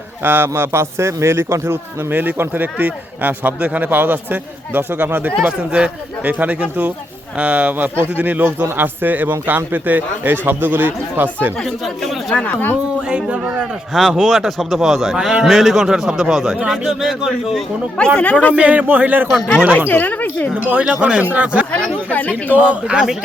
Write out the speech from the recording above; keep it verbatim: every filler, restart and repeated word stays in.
আহ, পাচ্ছে মেয়েলি কণ্ঠের উত- মেয়েলি কণ্ঠের একটি আহ, শব্দ এখানে পাওয়া যাচ্ছে। দর্শক, আপনারা দেখতে পাচ্ছেন যে এখানে কিন্তু আহ, প্রতিদিনই লোকজন আসছে এবং কান পেতে এই শব্দগুলি পাচ্ছেন। হ্যাঁ, হু একটা শব্দ পাওয়া যায়, মেয়েলি কণ্ঠের একটা শব্দ পাওয়া যায়। মহিলার কণ্ঠ। মহিলা কণ্ঠ। মহিলা কণ্ঠ, কিন্তু আমি।